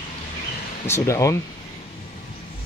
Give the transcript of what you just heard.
Ini sudah on.